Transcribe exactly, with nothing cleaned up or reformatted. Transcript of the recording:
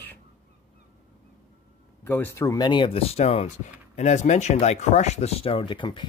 Goes through many of the stones. And as mentioned, I crushed the stone to compare.